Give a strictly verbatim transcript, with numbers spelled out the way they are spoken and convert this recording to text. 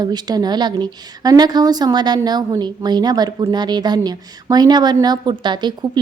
चविष्ट न लागणे, अन्न खाऊन समाधान न होणे, महिनाभर पुरणारे धान्य महिनाभर न पुरता ते खूप.